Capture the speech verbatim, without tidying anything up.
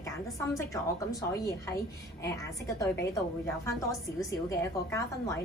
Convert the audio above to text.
揀得深色咗，咁所以喺誒顏色嘅對比度會有翻多少少嘅一個加分位。